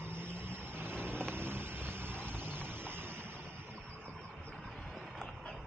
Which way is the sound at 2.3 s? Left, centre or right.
Right.